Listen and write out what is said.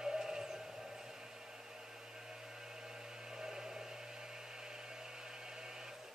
(no speech)